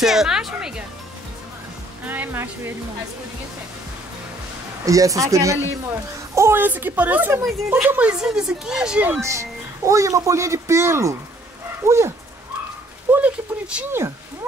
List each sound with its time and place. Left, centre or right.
0.0 s a woman's voice: centre
2.0 s a woman's voice: right
4.8 s speech: right
6.5 s a woman's voice: right; by 9.0 s centre
9.2 s speech: right
13.1 s speech: centre